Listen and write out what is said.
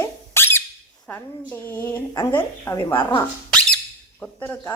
Sunday. அங்கே அவன் வர்றான் கொத்துறதுக்காக.